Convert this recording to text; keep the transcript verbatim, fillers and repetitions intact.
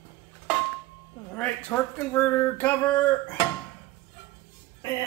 All right, torque converter cover. And